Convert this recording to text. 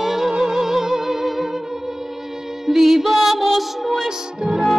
Vivamos nuestra.